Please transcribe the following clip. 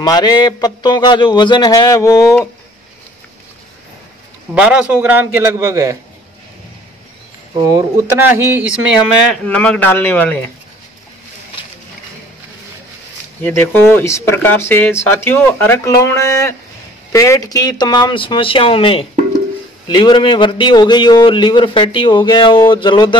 हमारे पत्तों का जो वजन है वो 1200 ग्राम के लगभग है और उतना ही इसमें हमें नमक डालने वाले हैं। ये देखो इस प्रकार से साथियों, अरक लवण पेट की तमाम समस्याओं में, लीवर में वृद्धि हो गई हो, लीवर फैटी हो गया हो, जलोदर।